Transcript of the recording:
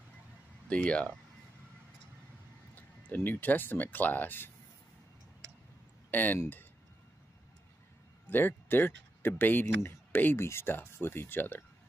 The New Testament class, and they're debating baby stuff with each other.